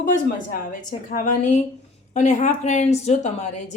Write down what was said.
ખૂબ જ મજા આવે છે ખાવાની. અને હા ફ્રેન્ડ્સ, જો તમારે